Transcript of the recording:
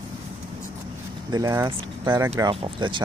The last paragraph of the